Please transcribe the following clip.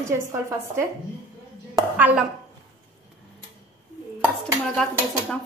చేసుకోవాలి. ఫస్ట్ అల్లం, ఫస్ట్ మునగాకు వేసేద్దాం.